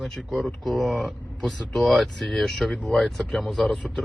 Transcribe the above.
Значить, коротко по ситуації, що відбувається прямо зараз у.